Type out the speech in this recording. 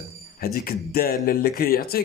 هذيك الدالة اللي كيعطيك.